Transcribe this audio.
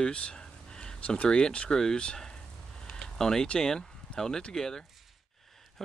Some 3-inch screws on each end, holding it together.